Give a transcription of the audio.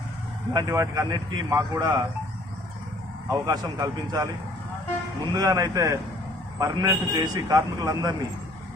ఇలాంటి వాటికి అన్నిటికీ మాకు కూడా అవకాశం కల్పించాలి. ముందుగానైతే పర్మనెంట్ చేసి కార్మికులందరినీ.